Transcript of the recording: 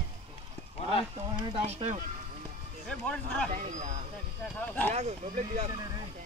1 minute half time.